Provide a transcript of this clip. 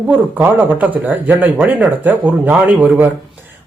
ஒவ்வொரு காலகட்டத்தில் என்னை வழிநடத்த ஒரு ஞானி வருவார்.